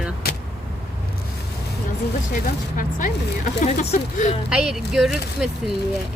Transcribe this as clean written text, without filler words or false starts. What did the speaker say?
Yazılı da şeyden çıkartsaydın ya. Gerçekten. Hayır, görünmesin diye.